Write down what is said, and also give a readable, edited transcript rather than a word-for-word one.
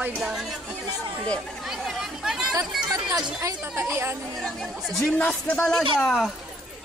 Okay lang. At least, hindi. Ay, tataian na lang yung isa. Gymnast ka talaga!